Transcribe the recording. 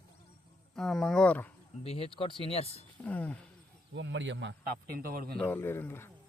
మంగళవారం. BH coat seniors. ఉమ్మడి అమ్మ. టఫ్ టీమ్ తో ఓడిపోయింది. డోలు తీరింది.